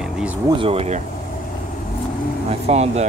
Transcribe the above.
In these woods over here, I found